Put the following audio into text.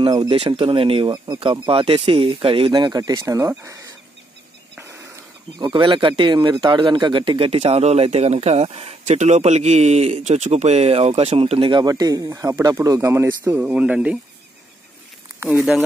ఉద్దేశంతో నేను ఒక పాతేసి ఈ విధంగా కట్టేసినాను. ఒకవేళ కట్టి మీరు తాడు కనుక గట్టి గట్టి చాలా రోజులు అయితే కనుక చెట్టు లోపలికి చొచ్చుకుపోయే అవకాశం ఉంటుంది కాబట్టి అప్పుడప్పుడు గమనిస్తూ ఉండండి. ఈ విధంగా.